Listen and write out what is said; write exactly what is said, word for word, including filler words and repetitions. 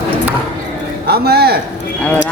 ஆமா. அவ்வளோதான்.